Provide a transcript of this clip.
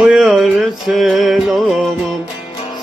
O yare selamım.